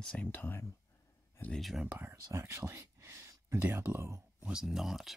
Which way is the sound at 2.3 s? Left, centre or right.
Right.